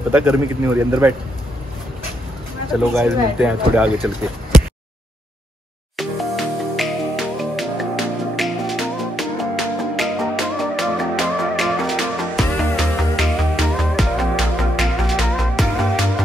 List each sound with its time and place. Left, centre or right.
0.1 s a man's voice: centre
2.7 s speech: centre
5.9 s music: centre